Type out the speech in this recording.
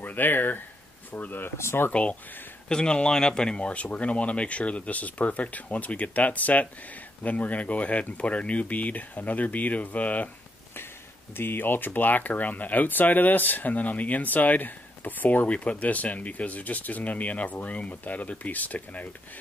We're there for the snorkel isn't going to line up anymore, so we're going to want to make sure that this is perfect. Once we get that set, then we're going to go ahead and put our new bead, another bead of the Ultrablack around the outside of this, and then on the inside before we put this in, because there just isn't going to be enough room with that other piece sticking out.